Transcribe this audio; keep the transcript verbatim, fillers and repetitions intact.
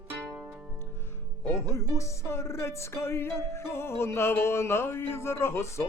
Ой, гусарецька я жона, вона із росою.